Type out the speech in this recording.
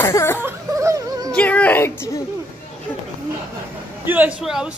Get wrecked! Dude, I swear I was.